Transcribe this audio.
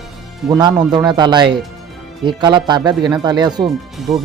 गुन्हा नोंदवण्यात आला आहे. एकाला ताब्यात घेण्यात आले असून दोघे.